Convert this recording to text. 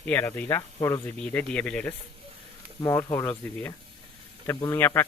Diğer adıyla horoz ibiği de diyebiliriz. Mor horoz ibiği. Tabi bunun yaprak